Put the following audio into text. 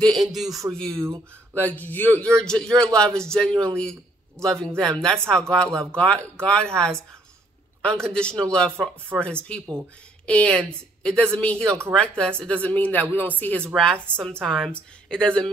Didn't do for you. Like your love is genuinely loving them. That's how God loved. God has unconditional love for his people. And it doesn't mean he don't correct us. It doesn't mean that we don't see his wrath sometimes. It doesn't